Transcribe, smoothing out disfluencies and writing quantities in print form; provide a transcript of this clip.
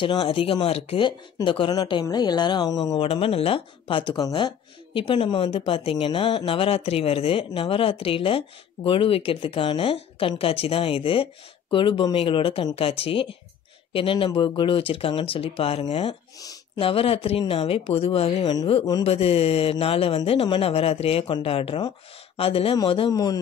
அதிகமாக இருக்குது. இந்த கொரோனா டைமில் எல்லோரும் அவங்கவுங்க உடம்ப நல்லா பார்த்துக்கோங்க. இப்போ நம்ம வந்து பார்த்திங்கன்னா நவராத்திரி வருது. நவராத்திரியில் கொலு வைக்கிறதுக்கான கண்காட்சி தான் இது. கொலு பொம்மைகளோட கண்காட்சி. என்னென்ன கொலு வச்சுருக்காங்கன்னு சொல்லி பாருங்கள். நவராத்திரின்னாவே பொதுவாகவே வந்து 9 நாளை வந்து நம்ம நவராத்திரியை கொண்டாடுறோம். அதில் மொதல் 3